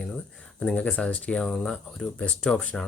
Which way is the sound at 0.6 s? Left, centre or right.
Centre.